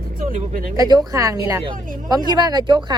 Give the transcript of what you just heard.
โซนนี่บ่เป็นหยัง กระจกข้างนี่ล่ะ ผมคิดว่ากระจกข้าง